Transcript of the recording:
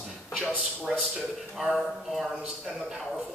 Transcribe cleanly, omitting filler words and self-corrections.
Just rested our arms and the powerful.